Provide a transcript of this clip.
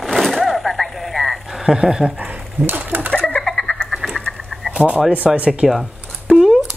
Olha só esse aqui, ó.